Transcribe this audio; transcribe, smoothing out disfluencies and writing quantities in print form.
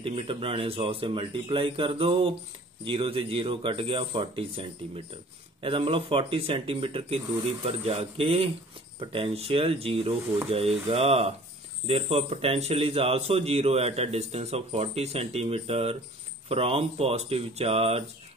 Centimetre बनाने 100 से multiply कर दो, 0 से 0 कट गया, 40 सेंटीमीटर। इसका मतलब 40 सेंटीमीटर की दूरी पर जाके पोटेंशियल जीरो हो जाएगा। Therefore potential is also zero at a distance of 40 centimeter from positive charge.